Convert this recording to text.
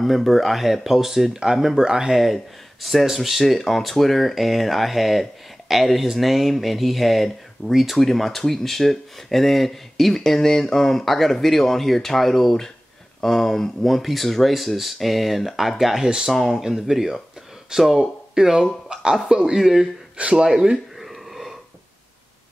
Remember I had said some shit on Twitter and I had added his name and he had retweeted my tweet and shit. And then I got a video on here titled One Piece is Racist, and I got his song in the video. So, you know, I fuck with Ide slightly.